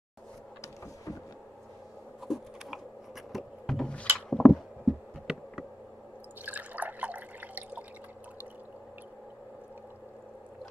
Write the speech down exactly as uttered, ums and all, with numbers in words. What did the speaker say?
(no speech)